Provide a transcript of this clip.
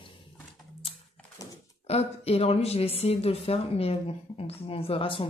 Hop, et alors lui, je vais essayer de le faire, mais bon, on verra si on